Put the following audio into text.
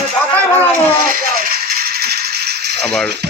আবার।